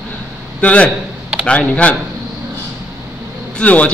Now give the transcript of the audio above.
对不对？来，你看，自我。